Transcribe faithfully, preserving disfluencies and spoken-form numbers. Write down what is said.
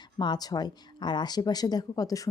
মাছ হয়। আর আশেপাশে দেখো কত।